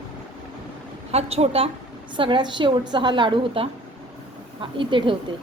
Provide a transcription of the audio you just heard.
हा छोटा सगळ्यात शेवटचा हा लाडू होता, हा इथे ठेवते.